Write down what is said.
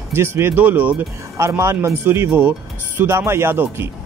जिसमें दो लोग अरमान मंसूरी व सुदामा यादव की।